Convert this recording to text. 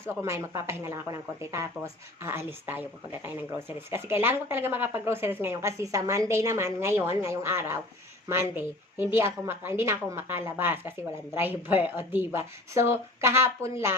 Ko kumain, magpapahinga lang ako ng konti. Tapos, aalis tayo, pupunta tayo ng groceries. Kasi kailangan ko talaga makapag-groceries ngayon kasi sa Monday naman, ngayon, ngayong araw, Monday, hindi na ako makalabas kasi walang driver, o diba? So, kahapon lang,